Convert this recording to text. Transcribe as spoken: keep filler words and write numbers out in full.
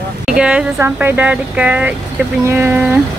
Okay guys, dah sampai dah dekat kita punya.